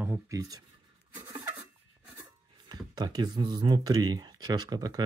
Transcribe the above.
Могу пить. Так, изнутри чашка такая.